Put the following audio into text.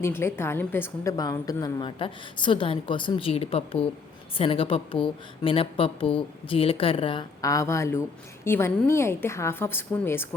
దీంట్లో తాలింపు వేసుకుంటే బాగుంటుందన్నమాట. సో దానికోసం జీడిపప్పు, శనగపప్పు, మినప్పప్పు, జీలకర్ర, ఆవాలు ఇవన్నీ అయితే half half spoon వేసుకుంటే.